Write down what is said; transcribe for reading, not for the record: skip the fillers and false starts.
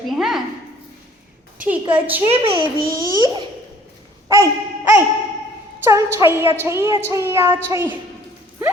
হ্যাঁ, ঠিক আছে বেবি। এই এই চল, ছাইয়া ছাইয়া ছাইয়া ছাই।